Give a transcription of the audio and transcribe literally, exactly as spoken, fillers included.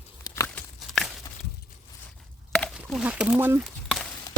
ผู้หักกระมวล